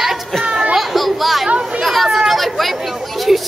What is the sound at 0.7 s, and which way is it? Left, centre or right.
Children playing, centre.